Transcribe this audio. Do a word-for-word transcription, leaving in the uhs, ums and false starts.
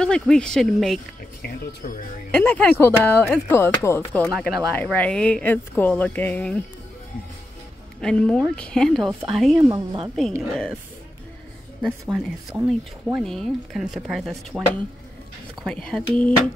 Feel like we should make a candle terrarium. Isn't that kind of cool though? It's cool, it's cool, it's cool. Not gonna lie, right? It's cool looking. And more candles. I am loving this. This one is only twenty. I'm kind of surprised that's twenty. It's quite heavy.